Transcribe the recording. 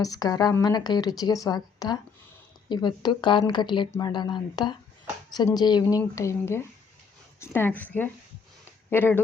ನಮಸ್ಕಾರ, ಅಮ್ಮನ ಕೈ ರುಚಿಗೆ ಸ್ವಾಗತ. ಇವತ್ತು ಕಾರ್ನ್ ಕಟ್ಲೆಟ್ ಮಾಡೋಣ ಅಂತ ಸಂಜೆ ಈವ್ನಿಂಗ್ ಟೈಮ್ಗೆ ಸ್ನ್ಯಾಕ್ಸ್ಗೆ ಎರಡು.